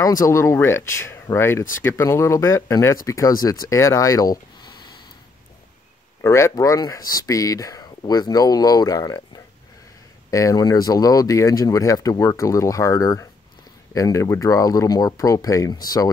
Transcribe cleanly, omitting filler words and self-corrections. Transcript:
Sounds a little rich, right? It's skipping a little bit, and that's because it's at idle or at run speed with no load on it. And when there's a load, the engine would have to work a little harder and it would draw a little more propane. So